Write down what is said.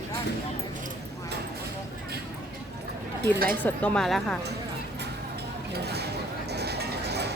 ทีมไลฟ์สดก็มาแล้วค่ะ